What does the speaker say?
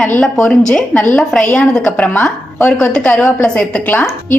நல்லா பொரிஞ்சு நல்லா ஃப்ரை ஆனதுக்கு அப்புறமா ஒரு கொத்து கருவேப்பிலை சேர்த்துக்கலாம்.